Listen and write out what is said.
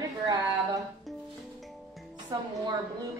Grab some more blue.